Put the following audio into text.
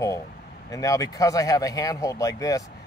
And now because I have a handhold like this,